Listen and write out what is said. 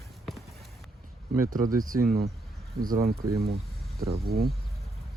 Ми традиційно зранку їмо траву.